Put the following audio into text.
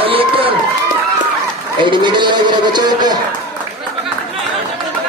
ଏଇଠି ମିଡିଲ ଲାଗି ଚୌକା।